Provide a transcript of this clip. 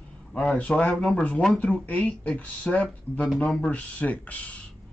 All right, so I have numbers 1 through 8 except the number 6.